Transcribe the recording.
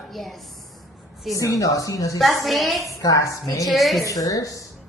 Yes. Sino? Sino? Sino? Classmates? Classmates? Teachers? Teachers?